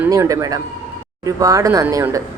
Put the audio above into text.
നന്ദിയുണ്ട് മാഡം, ഒരുപാട് നന്ദിയുണ്ട്.